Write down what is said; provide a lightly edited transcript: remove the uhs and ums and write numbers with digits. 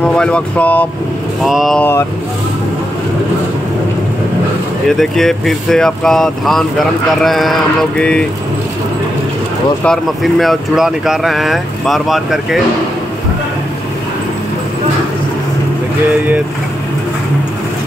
Mobile workshop. और ये देखिए फिर से आपका धान गरम कर रहे हैं हम लोग की रोस्टर मशीन में और चूड़ा निकाल रहे हैं बार बार करके। देखिए ये।